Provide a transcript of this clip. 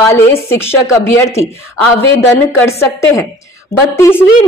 वाले शिक्षक अभ्यर्थी आवेदन कर सकते हैं। 32वीं।